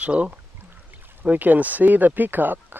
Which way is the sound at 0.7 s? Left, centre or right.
Right.